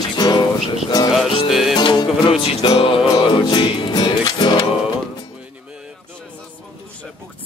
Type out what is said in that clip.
Boże, każdy mógł wrócić do rodzinnych stron. Płyńmy w dół.